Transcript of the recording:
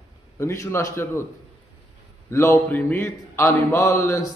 În niciun așternut. L-au primit animalele în